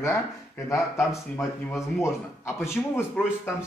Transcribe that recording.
Когда там снимать невозможно. А почему, вы спросите, там